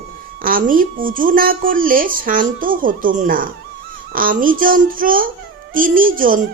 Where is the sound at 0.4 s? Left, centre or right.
Right.